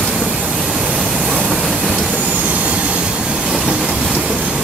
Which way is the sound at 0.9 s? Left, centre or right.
Centre.